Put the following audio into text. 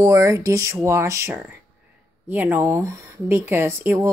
Or dishwasher, you know, because it will.